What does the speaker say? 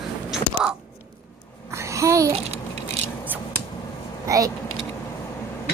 Oh. Hey. Hey.